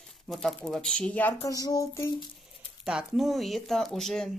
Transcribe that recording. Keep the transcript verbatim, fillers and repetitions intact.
Вот такой вообще ярко-желтый. Так, ну и это уже.